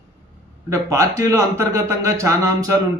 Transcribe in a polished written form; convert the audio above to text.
అంటే పార్టీలో అంతర్గతంగా చాలా అంశాలు.